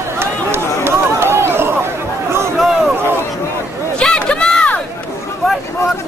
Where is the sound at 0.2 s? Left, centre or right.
Right.